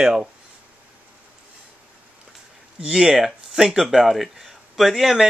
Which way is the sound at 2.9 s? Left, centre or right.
Centre.